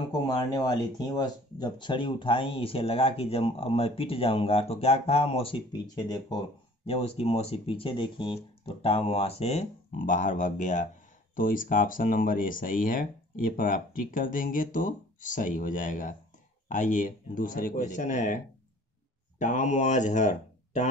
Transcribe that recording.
को मारने वाली थी, वह जब छड़ी उठाई, इसे लगा कि जब अब मैं पिट जाऊंगा, तो क्या कहा, मौसी पीछे देखो। जब उसकी मौसी पीछे देखी तो टॉम वहाँ से बाहर भाग गया। तो इसका option number A सही है। ए पर आप टिक कर देंगे तो सही हो जाएगा। आइए दूसरे क्वेश्चन है, Tom was her.